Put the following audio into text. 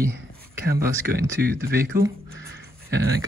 CAN bus going to the vehicle, and it